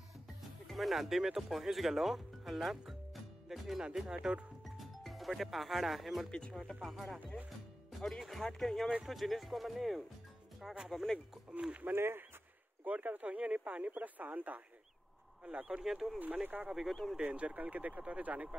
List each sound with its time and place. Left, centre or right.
0.4 s speech: centre
4.6 s music: centre
6.8 s speech: centre
11.9 s speech: right
12.8 s speech: right
15.6 s speech: centre
16.2 s speech: right
16.6 s speech: centre
17.2 s speech: right